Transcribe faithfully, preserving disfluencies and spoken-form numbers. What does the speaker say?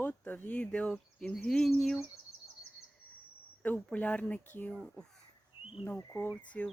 Фото, відео пінгвінів, у полярників, у науковців.